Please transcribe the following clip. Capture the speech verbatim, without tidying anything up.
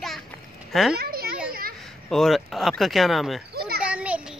हैं? और आपका क्या नाम है?